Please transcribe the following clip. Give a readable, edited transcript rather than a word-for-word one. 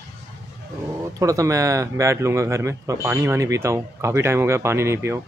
तो थोड़ा सा मैं बैठ लूँगा घर में, थोड़ा पानी वानी पीता हूँ, काफ़ी टाइम हो गया पानी नहीं पिया हूँ।